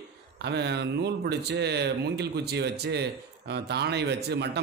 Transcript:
அவன் நூல் பிடிச்சி மூங்கில் குச்சியை வச்சு தானை வச்சு மட்டம்.